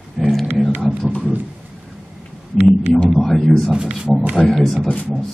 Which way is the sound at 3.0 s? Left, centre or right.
Centre.